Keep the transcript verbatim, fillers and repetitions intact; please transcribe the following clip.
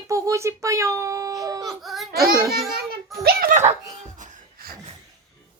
보고 싶어요.